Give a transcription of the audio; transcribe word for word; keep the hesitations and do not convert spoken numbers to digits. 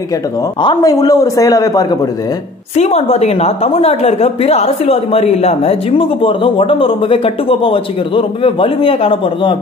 கேட்டதும் ஆண்மை உள்ள ஒரு செயலாவே பார்க்கப்படுது. சீமான் பாத்தீங்கன்னா தமிழ்நாட்டில் இருக்க பிற அரசியல்வாதி மாதிரி இல்லாம ஜிம்முக்கு போறதும் உடம்ப ரொம்பவே கட்டுக்கோப்பா வச்சுக்கிறதும் ரொம்பவே வலிமையா காணப்படுறதும்.